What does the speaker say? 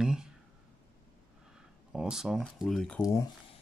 Also really cool.